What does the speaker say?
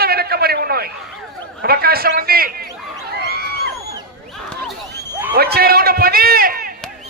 వెనుకబడి ఉన్నాయి. అవకాశం ఉంది. వచ్చే రౌండ్ 10.